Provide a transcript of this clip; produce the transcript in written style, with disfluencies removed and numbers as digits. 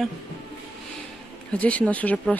Здесь у нас уже просто.